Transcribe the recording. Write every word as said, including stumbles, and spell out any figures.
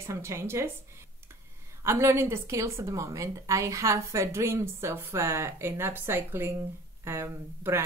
Some changes. I'm learning the skills at the moment. I have uh, dreams of uh, an upcycling um, brand.